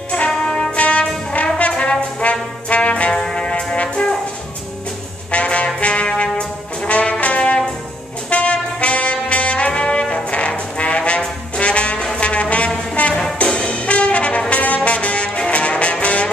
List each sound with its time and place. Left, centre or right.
0.3 s music: centre
0.7 s brass instrument: left
3.1 s brass instrument: centre
5.3 s brass instrument: left
12.9 s music: left
13.2 s brass instrument: left